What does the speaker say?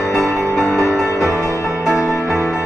(no speech)